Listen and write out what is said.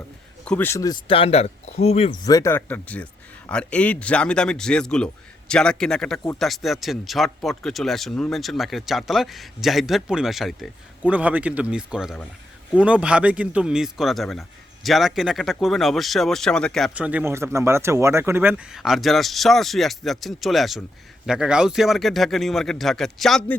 খুবই সুন্দর স্ট্যান্ডার্ড, খুবই বেটার একটা ড্রেস। আর এই দামি দামি ড্রেসগুলো যারা কেনাকাটা করতে আসতে যাচ্ছেন, ঝটপট করে চলে আসুন নূর ম্যানশন মার্কেটের চারতলার জাহিদ ভাইয়ের পূর্ণিমা শাড়িতে। কোনোভাবে কিন্তু মিস করা যাবে না, কোনোভাবে কিন্তু মিস করা যাবে না। যারা কেনাকাটা করবেন অবশ্যই অবশ্যই আমাদের ক্যাপশনে যে হোয়াটসঅ্যাপ নাম্বার আছে অর্ডার করে নেবেন। আর যারা সরাসরি আসতে যাচ্ছেন চলে আসুন Dhaka Gausia market, Dhaka new market, Dhaka Chandni.